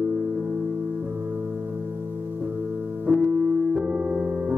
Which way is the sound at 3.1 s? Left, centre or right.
Right.